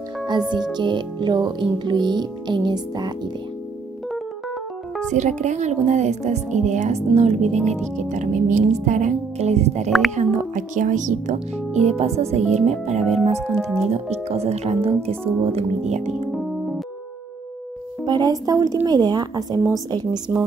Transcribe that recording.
Así que lo incluí en esta idea. Si recrean alguna de estas ideas, no olviden etiquetarme en mi Instagram, que les estaré dejando aquí abajito, y de paso seguirme para ver más contenido y cosas random que subo de mi día a día. Para esta última idea hacemos el mismo